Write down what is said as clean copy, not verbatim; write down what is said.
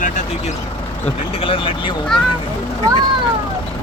லட்டா தூக்கிடும். ரெண்டு கலர் லட்லயே ஒவ்வொரு.